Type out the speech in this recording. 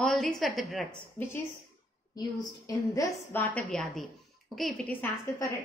All these were the drugs which is used in this Vata Vyadhi. Okay, if it is asked for